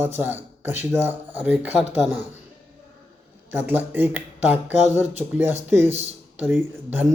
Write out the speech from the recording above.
चा कशिदा रेखाटताना त्यातला एक टाका जर चुकली असतीस तरी.